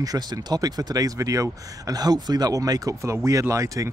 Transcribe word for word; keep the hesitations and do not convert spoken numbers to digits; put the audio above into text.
Interesting topic for today's video, and hopefully that will make up for the weird lighting.